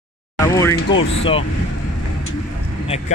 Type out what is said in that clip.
Lavoro in corso.